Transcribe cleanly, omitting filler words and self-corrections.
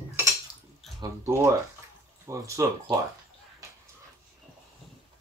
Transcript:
很多哎，我吃很快。